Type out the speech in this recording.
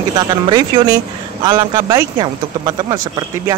Kita akan mereview nih. Alangkah baiknya untuk teman-teman seperti biasa.